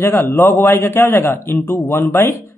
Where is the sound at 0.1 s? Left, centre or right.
Left.